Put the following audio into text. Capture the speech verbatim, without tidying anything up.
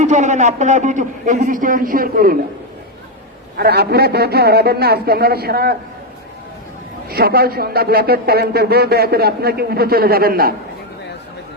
চলবে না। আপনারা এই জিনিসটা এনশিওর করুন। আর আপনারা ধৈর্য হারাবেন না। আজকে আমরা সারা সকাল সন্ধ্যা ব্লকেড পালন করবো। দয়া করে আপনাকে উঠে চলে যাবেন না।